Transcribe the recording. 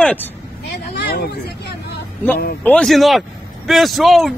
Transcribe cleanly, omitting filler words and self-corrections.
Quantos? É, lá é 11, aqui é 9. 11 e 9. Pessoal,